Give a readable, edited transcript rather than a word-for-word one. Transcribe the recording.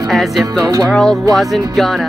As if the world wasn't gonna.